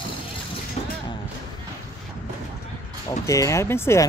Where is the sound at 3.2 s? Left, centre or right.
Centre.